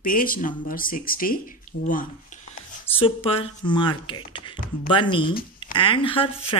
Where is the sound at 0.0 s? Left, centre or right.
Left.